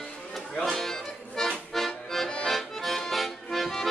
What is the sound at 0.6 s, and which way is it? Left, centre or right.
Music, centre.